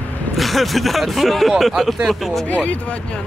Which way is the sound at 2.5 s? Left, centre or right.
Left.